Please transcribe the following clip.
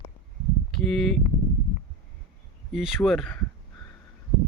की ईश्वर.